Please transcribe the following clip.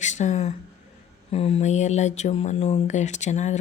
ತಕ್ಷಣ ಮೈಯೆಲ್ಲ ಜುಮ್ ಅನ್ನುವಂಗೆ ಎಷ್ಟು ಚೆನ್ನಾಗಿ.